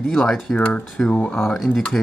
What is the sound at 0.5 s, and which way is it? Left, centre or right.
Speech, left.